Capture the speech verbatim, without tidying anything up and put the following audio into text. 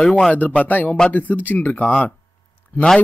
அழுவான் எதிர்பார்த்தா இவன் பார்த்து சிரிச்சுன்னு இருக்கான். நாய்.